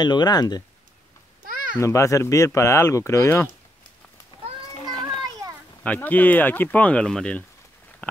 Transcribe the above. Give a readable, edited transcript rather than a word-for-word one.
Lo grande. Nos va a servir para algo, creo yo. Aquí póngalo, Mariel.